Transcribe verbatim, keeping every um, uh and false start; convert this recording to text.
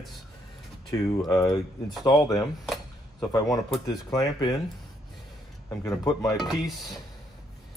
To uh, install them. So if I want to put this clamp in, I'm gonna put my piece.